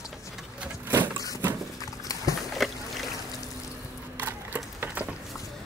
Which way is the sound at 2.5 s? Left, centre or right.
Centre.